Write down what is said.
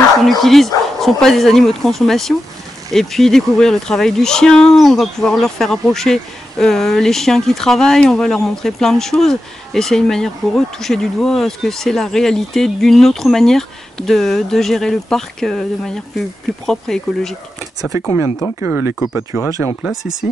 Qu'on utilise ne sont pas des animaux de consommation. Et puis découvrir le travail du chien, on va pouvoir leur faire approcher les chiens qui travaillent, on va leur montrer plein de choses. Et c'est une manière pour eux de toucher du doigt ce que c'est la réalité d'une autre manière de gérer le parc de manière plus propre et écologique. Ça fait combien de temps que l'éco-pâturage est en place ici?